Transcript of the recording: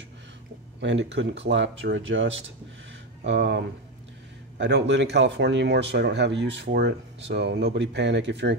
and it couldn't collapse or adjust. I don't live in California anymore, so I don't have a use for it. So nobody panic. If you're in